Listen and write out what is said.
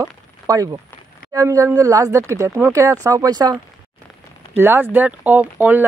পাৰিব। আমি জানিম যে লাষ্ট ডেট কেতিয়া। তোমালোকে ইয়াত চাব পাইছা, last date of online.